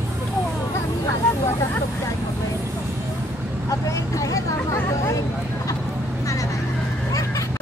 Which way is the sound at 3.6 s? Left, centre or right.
Left.